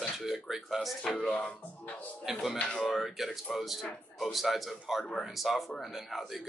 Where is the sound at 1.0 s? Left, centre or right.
Centre.